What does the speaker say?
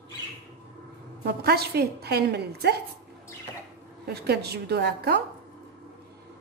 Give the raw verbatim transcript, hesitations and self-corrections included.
ما بقاش فيه الطحين من التحت فاش كتجبدو هكا.